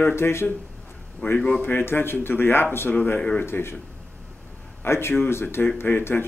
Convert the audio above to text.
Irritation? Well, you're going to pay attention to the opposite of that irritation. I choose to pay attention.